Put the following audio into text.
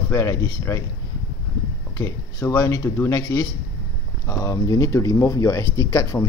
Like this, right? Okay, so what you need to do next is you need to remove your SD card from